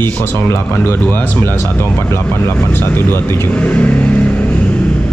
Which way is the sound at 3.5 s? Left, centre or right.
Centre.